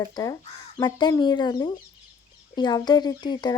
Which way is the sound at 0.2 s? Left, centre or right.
Centre.